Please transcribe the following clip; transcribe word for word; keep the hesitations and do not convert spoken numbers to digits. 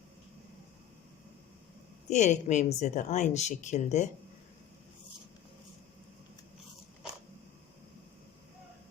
Diğer ekmeğimize de aynı şekilde.